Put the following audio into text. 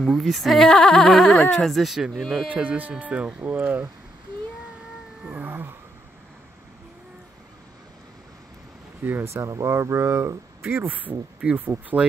Movie scene. You know, like transition, you know, transition film. Wow. Wow. Here in Santa Barbara, beautiful, beautiful place.